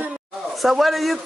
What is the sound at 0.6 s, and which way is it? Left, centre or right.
Speech, centre.